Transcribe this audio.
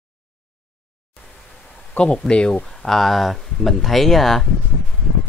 Có một điều mình thấy.